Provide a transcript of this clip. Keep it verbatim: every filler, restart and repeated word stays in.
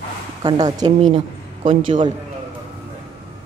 കണ്ടോ ചെമ്മീനോ കൊഞ്ചുകൾ.